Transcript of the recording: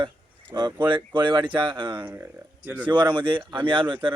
कोळेवाडीच्या शिवारामध्ये आम्ही आलो तर.